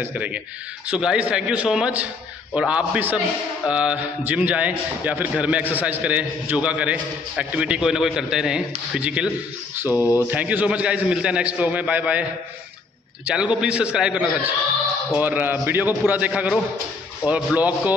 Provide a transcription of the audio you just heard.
करेंगे। So guys thank you so much. और आप भी सब जिम जाएं या फिर घर में एक्सरसाइज करें, योगा करें, एक्टिविटी कोई ना कोई करते रहें physical. So thank you so much guys, मिलते हैं नेक्स्ट व्लॉग में। Bye bye. Channel को प्लीज़ सब्सक्राइब करना सच, और वीडियो को पूरा देखा करो और ब्लॉग को।